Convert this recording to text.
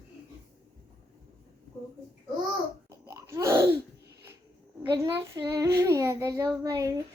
Good night friend, Bye.